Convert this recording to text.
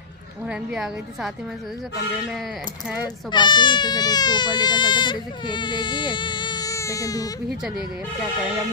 हुरैन भी आ गई थी साथ ही में, सोचा कमरे में है सुबह से ही, तो चलो इसको ऊपर लेकर चलते, थोड़ी सी खेल लेगी, लेकिन धूप ही चली गई। अब क्या करें, अब।